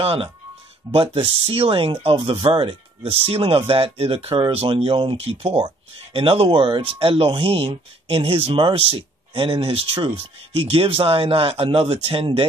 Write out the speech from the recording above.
But the sealing of the verdict, the sealing of that, it occurs on Yom Kippur. In other words, Elohim, in his mercy and in his truth, he gives I and I another 10 days.